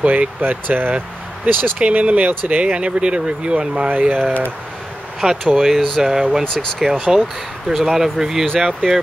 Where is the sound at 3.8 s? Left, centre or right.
Right.